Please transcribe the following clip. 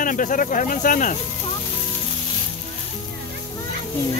Empieza a recoger manzanas.